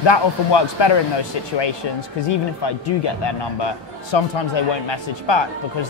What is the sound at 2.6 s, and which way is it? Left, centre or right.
Speech, left.